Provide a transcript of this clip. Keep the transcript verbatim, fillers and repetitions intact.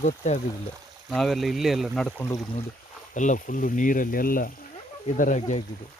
ಗೊತ್ತೇ ಆಗುದಿಲ್ಲ. ನಾವೆಲ್ಲ ಇಲ್ಲೇ ಎಲ್ಲ ನಡ್ಕೊಂಡು ಹೋಗುದು ನೋಡಿ, ಎಲ್ಲ ಫುಲ್ಲು ನೀರಲ್ಲಿ ಎಲ್ಲ ಇದರಾಗಿ ಆಗಿದೆ.